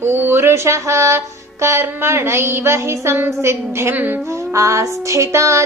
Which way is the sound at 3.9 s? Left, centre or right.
Right.